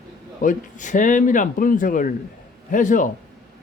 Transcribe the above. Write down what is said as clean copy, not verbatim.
세밀한 분석을 해서.